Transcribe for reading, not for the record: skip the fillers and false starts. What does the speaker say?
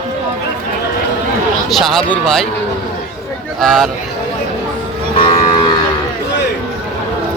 শাহাবুর ভাই। আর।